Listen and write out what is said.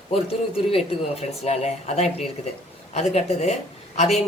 ஒரு துருவி துருவி எடுத்துக்குவேன் ஃப்ரெண்ட்ஸ் நான். அதான் இப்படி இருக்குது. அதுக்கு அடுத்தது அதே.